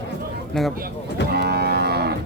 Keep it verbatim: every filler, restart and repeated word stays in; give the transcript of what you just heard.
นะครับ